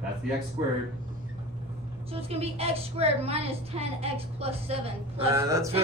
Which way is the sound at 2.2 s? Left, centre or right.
Centre.